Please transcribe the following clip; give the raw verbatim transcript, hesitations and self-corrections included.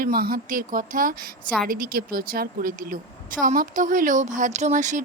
মাহাত্ম্যের কথা চারিদিকে প্রচার করে দিল। সমাপ্ত হইল ভাদ্র মাসের।